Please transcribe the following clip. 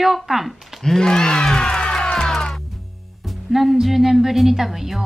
羊羹。何十年ぶりに多分羊